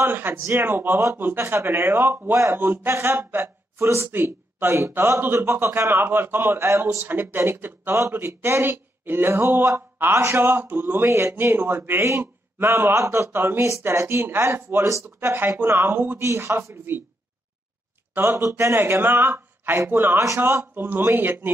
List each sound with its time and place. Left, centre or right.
0.0 s a man's voice: right
7.3 s a man's voice: right
16.2 s a man's voice: right
18.1 s a man's voice: right